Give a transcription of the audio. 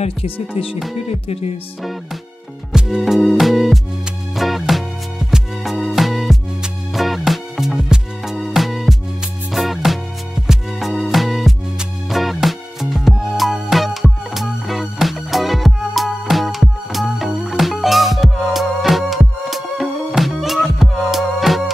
Herkese teşekkür ederiz.